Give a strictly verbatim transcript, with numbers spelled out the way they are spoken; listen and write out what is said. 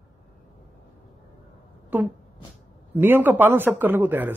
तो नियम का पालन सब करने को तैयार है।